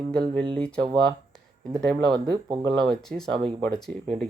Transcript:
திங்கள், வெள்ளி, செவ்வாய் இந்த டைமில் வந்து பொங்கல்லாம் வச்சு சாமிக்கு படைச்சி வேண்டி.